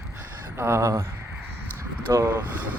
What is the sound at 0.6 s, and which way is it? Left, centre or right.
Speech, right.